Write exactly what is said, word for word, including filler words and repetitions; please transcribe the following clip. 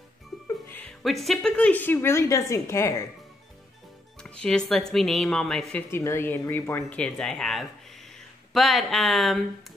Which typically she really doesn't care. She just lets me name all my fifty million reborn kids I have. But um,